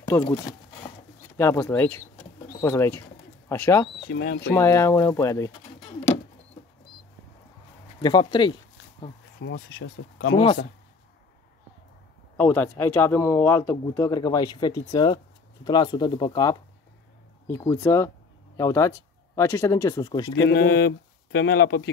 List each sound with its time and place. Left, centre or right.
0.2 s a sound: centre
1.4 s speech: centre
4.1 s speech: left
4.5 s speech: centre
8.0 s speech: centre
9.4 s speech: left
10.3 s speech: left
12.4 s speech: centre
20.4 s speech: left